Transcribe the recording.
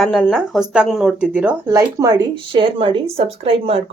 ಚಾನಲ್ನ ಹೊಸದಾಗಿ ನೋಡ್ತಿದ್ದೀರೋ, ಲೈಕ್ ಮಾಡಿ, ಶೇರ್ ಮಾಡಿ, ಸಬ್ಸ್ಕ್ರೈಬ್ ಮಾಡ್ಕೊಳ್ಳಿ.